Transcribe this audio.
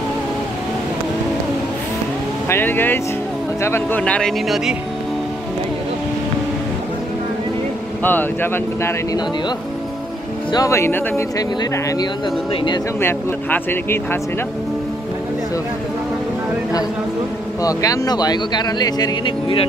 Finally guys, जापानको नारायणी नदी, जापानको नारायणी नदी हो। सो अब हिँड्न त मिल्छ मिल्दैन, हामी अन्धधुन्द हिँडेको छौँ, म्यापको थाहा छैन, केही थाहा छैन। सो काम नभएको कारणले यसरी नै घुमिरहनु।